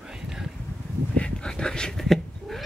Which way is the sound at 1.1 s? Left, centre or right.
Centre.